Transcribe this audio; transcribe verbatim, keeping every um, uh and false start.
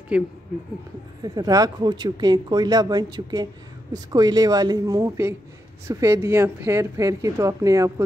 के राख हो चुके हैं, कोयला बन चुके हैं। उस कोयले वाले मुंह पे सफ़ेदियाँ फेर फेर के तो अपने आप को।